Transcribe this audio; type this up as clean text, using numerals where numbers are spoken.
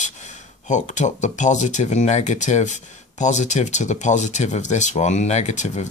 Hooked up the positive and negative, positive to the positive of this one, negative of